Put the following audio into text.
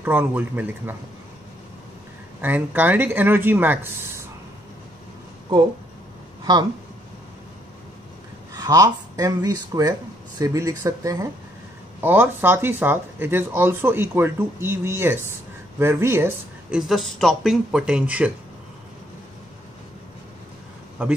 Electron volt में लिखना हो। And kinetic energy max को हम half mv square से भी लिख सकते हैं और साथ ही साथ it is also equal to EVS, where VS is the stopping potential. अभी।